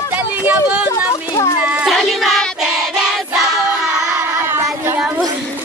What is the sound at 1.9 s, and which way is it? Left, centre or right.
Child singing, centre.